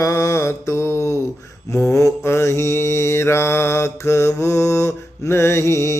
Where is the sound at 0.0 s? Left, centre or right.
Left.